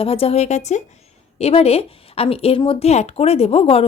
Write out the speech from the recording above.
ভাজা হয়ে গেছে। এবারে আমি এর মধ্যে অ্যাড করে দেব গরম।